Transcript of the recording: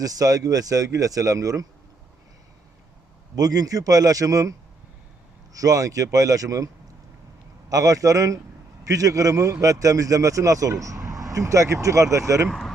Saygı ve sevgiyle selamlıyorum. Bugünkü paylaşımım, şu anki paylaşımım, ağaçların pici kırımı ve temizlemesi nasıl olur? Tüm takipçi kardeşlerim.